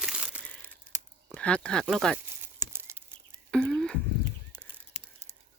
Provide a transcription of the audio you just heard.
หักแล้วก็